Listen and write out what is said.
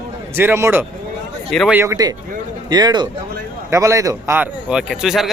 03 21 7 55 6. Okay, చూశారు.